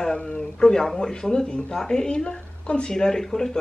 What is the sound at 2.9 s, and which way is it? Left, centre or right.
Speech, centre.